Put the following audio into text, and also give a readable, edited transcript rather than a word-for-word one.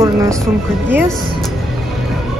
Черная сумка Guess.